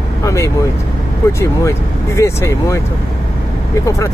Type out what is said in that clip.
Amei muito, curti muito, vivenciei muito. Me confraternizei.